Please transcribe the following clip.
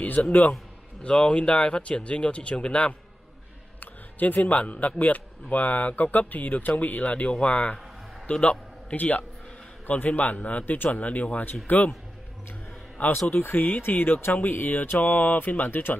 Dẫn đường do Hyundai phát triển riêng cho thị trường Việt Nam. Trên phiên bản đặc biệt và cao cấp thì được trang bị là điều hòa tự động anh chị ạ. Còn phiên bản tiêu chuẩn là điều hòa chỉnh cơm. Số túi khí thì được trang bị cho phiên bản tiêu chuẩn.